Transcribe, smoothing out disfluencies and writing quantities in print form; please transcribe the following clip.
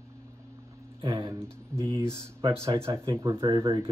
And these websites, I think, were very, very good.